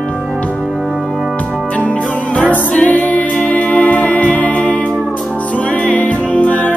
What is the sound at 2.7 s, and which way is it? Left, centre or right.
Music, left.